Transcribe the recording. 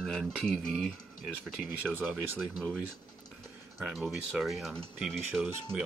And then TV is for TV shows, obviously, movies. Or not movies, sorry, TV shows. We got